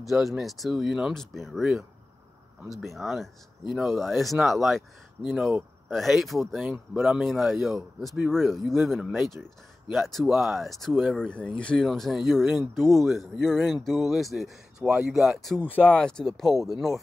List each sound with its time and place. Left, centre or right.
0.1 s speech: centre
11.8 s speech: centre
15.6 s speech: centre
16.0 s speech: centre